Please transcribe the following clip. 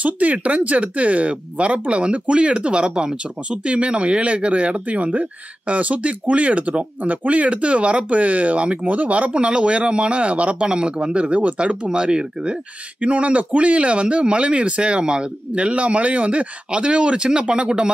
சுற்றி ட்ரென்ச் எடுத்து வரப்பில் வந்து குழி எடுத்து வரப்பு அமைச்சிருக்கோம். சுற்றியுமே நம்ம 7 ஏக்கர் இடத்தையும் வந்து சுற்றி குழி எடுத்துட்டோம். அந்த குழி எடுத்து வரப்பு அமைக்கும் போது வரப்பு நல்ல உயரமான வரப்பாக நம்மளுக்கு வந்துடுது, ஒரு தடுப்பு மாதிரி இருக்குது. இன்னொன்று அந்த குழியில் வந்து மழைநீர் சேகரமாகுது. எல்லா மழையும் வந்து அதுவே ஒரு சின்ன பண்ணக்குட்டை.